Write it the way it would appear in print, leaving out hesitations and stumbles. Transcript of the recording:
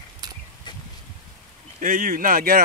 Hey, you, now get out.